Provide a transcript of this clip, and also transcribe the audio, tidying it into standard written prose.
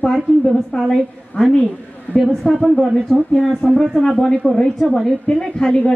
Parking व्यवस्थालाई हामी व्यवस्थापन गर्नेछौँ। त्यहाँ संरचना बनेको रहेछ भने त्यसलाई खाली।